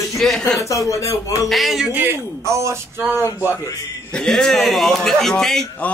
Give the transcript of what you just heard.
Shit. Talk about that one little And you get all strong buckets. Yeah, he can't.